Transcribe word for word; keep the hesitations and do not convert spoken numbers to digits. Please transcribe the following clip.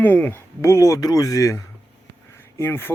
Було, друзі, інфо.